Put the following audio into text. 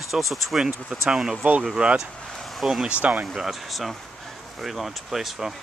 It's also twinned with the town of Volgograd, formerly Stalingrad, so very large place for